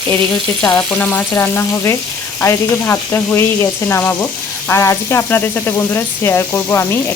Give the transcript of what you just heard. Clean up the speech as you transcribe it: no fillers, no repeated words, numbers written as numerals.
এদিকে হচ্ছে চারাপোনা মাছ রান্না হবে, আর এদিকে ভাতটা হয়েই গেছে, নামাবো। আর আজকে আপনাদের সাথে বন্ধুরা শেয়ার করব আমি।